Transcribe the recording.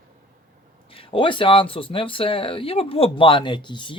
Ось Ансус, не все. Є обман якийсь.